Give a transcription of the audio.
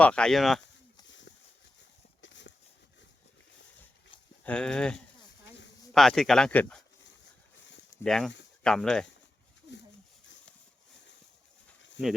พ่อขายอยู่เนาะ เฮ้ย พระอาทิตย์กำลังขึ้น แดงก่ำเลย นี่